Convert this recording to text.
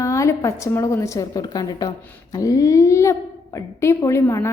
4 പച്ചമുളകൊന്ന് ചേർത്ത് കൊടുക്കാൻ കേട്ടോ. നല്ല അടിപൊളി മണമാണ്.